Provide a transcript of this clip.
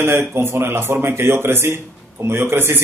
Conforme la forma en que yo crecí. Como yo crecí.